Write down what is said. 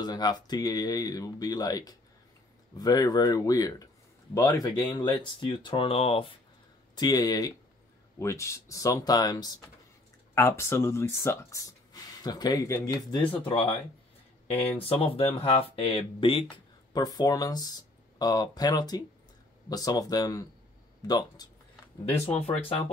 Doesn't have TAA, it would be like very, very weird. But if a game lets you turn off TAA, which sometimes absolutely sucks, okay, you can give this a try. And some of them have a big performance penalty, but some of them don't. This one, for example,